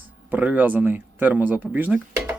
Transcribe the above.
Прив'язаний термозапобіжник.